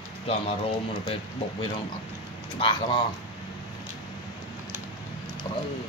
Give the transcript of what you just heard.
ចង់មករោមទៅពេលបុកវាអត់ច្បាស់ហ្មង។